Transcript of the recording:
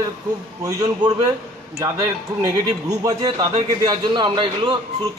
খুব প্রয়োজন পড়বে, যাদের খুব নেগেটিভ গ্রুপ আছে তাদেরকে দেওয়ার জন্য আমরা এগুলো সুরক্ষিত।